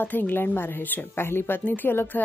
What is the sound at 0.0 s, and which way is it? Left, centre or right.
Speech, left.